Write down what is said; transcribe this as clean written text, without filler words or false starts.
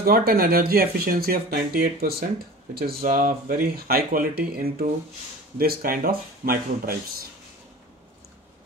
Got an energy efficiency of 98%, which is very high quality into this kind of microdrives.